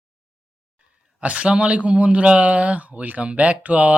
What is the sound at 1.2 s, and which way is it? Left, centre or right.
Speech, right.